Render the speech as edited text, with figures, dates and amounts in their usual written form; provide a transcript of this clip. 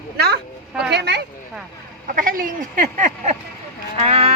เนาะโอเคไหม ค่ะ เอาไปให้ลิง